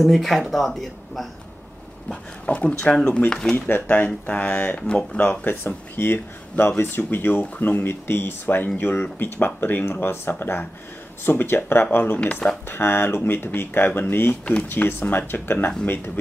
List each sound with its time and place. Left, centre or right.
0.0 s speech: centre
2.4 s speech: left
3.3 s speech: centre
3.5 s speech: left; by 5.2 s centre
5.2 s speech: left
12.6 s speech: left
14.4 s speech: centre
14.7 s speech: left